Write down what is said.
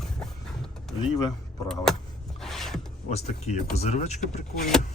Ліве, праве. Ось такі є козирочки прикольні.